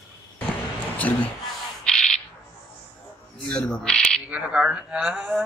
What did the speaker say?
Sirbi. Ni gaali baabaa. Eegala kaarne.